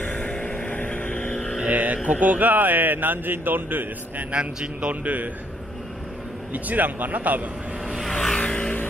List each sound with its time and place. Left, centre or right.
0.0 s vehicle: left
1.6 s a sound: right
2.0 s a man's voice: right
4.3 s a man's voice: right
5.0 s a man's voice: right
6.5 s a man's voice: right
8.1 s vehicle: centre
8.4 s vehicle: left